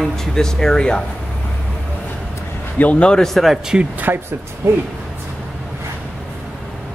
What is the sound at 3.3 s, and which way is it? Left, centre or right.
Speech, centre.